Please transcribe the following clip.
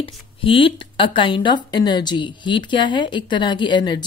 Heat a kind of energy. Heat क्या है? एक तरह की एनर्जी।